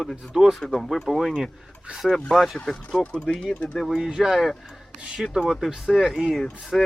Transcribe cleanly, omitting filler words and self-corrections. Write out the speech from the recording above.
З досвідом ви повинні все бачити, хто куди їде, де виїжджає, зчитувати все, і це.